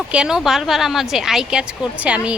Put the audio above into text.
কেন বারবার আমার যে I catch করছে আমি।